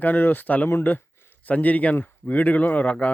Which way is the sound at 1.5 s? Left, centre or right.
Left.